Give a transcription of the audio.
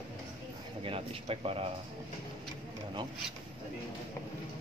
Lagyan natin spike para ano.